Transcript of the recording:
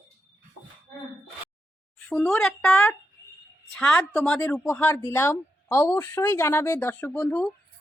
সুন্দর একটা ছাদ তোমাদের উপহার দিলাম। অবশ্যই জানাবে দর্শক বন্ধু।